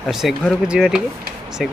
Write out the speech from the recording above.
ଆଉ ସେ ଘରକୁ ଯିବା ଟିକେ। ସେ।